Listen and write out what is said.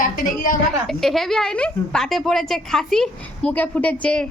Heavy হয়নি? পাতে পড়েছে খাসি, মুখে ফুটেছে।